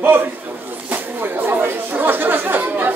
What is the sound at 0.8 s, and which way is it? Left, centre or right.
Chatter, right.